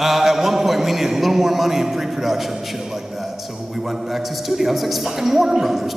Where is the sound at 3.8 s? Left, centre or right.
Centre.